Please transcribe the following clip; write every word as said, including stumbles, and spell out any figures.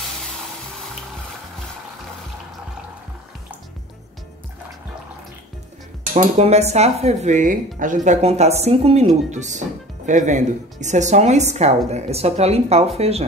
Quando começar a ferver, a gente vai contar cinco minutos fervendo. Isso é só uma escalda, é só para limpar o feijão.